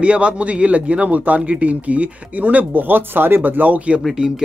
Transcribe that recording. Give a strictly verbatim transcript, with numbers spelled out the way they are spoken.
बढ़िया बात मुझे ये लगी ना मुल्तान की टीम की, इन्होंने बहुत सारे बदलाव किए अपनी टीम के।